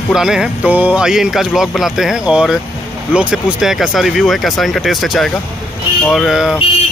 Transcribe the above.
पुराने हैं। तो आइए इनका आज व्लॉग बनाते हैं और लोग से पूछते हैं कैसा रिव्यू है, कैसा इनका टेस्ट है चाय का। और।